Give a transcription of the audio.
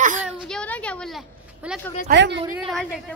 मुझे पता क्या बोल रहा है, बोला कब्रिस्तान। अरे मुर्गी डाल देखते।